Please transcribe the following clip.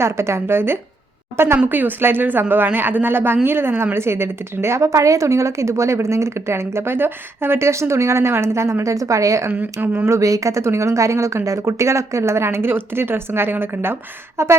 കാർപ്പറ്റാണല്ലോ ഇത്. അപ്പം നമുക്ക് യൂസ്ഫുൾ ആയിട്ടുള്ളൊരു സംഭവമാണ്. അത് നല്ല ഭംഗിയിൽ തന്നെ നമ്മൾ ചെയ്തെടുത്തിട്ടുണ്ട്. അപ്പോൾ പഴയ തുണികളൊക്കെ ഇതുപോലെ എവിടുന്നെങ്കിലും കിട്ടുകയാണെങ്കിൽ, അപ്പോൾ ഇത് വെട്ടി കഷ്ണം തുണികൾ തന്നെ വേണമെന്നില്ല. നമ്മുടെ അടുത്ത് പഴയ നമ്മൾ ഉപയോഗിക്കാത്ത തുണികളും കാര്യങ്ങളൊക്കെ ഉണ്ടാവും. കുട്ടികളൊക്കെ ഉള്ളവരാണെങ്കിൽ ഒത്തിരി ഡ്രസ്സും കാര്യങ്ങളൊക്കെ ഉണ്ടാവും. അപ്പോൾ.